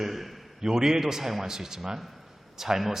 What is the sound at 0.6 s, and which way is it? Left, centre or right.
A man's voice, centre.